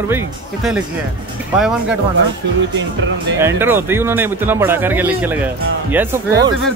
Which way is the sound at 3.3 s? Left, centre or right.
Centre.